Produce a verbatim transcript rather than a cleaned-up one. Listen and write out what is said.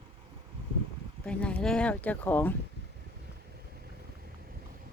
ไปไหนแล้วเจ้าของ